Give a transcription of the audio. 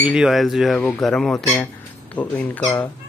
गीली ऑयल्स जो है वो गर्म होते हैं, तो इनका।